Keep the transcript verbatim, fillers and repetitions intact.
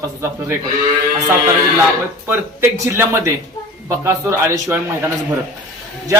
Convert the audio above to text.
बकासूरचा आपलं रेकॉर्ड. सातारा जिल्हा, म्हणजे प्रत्येक जिल्ह्यामध्ये बकासूर आल्याशिवाय मैदानच भरत. ज्या.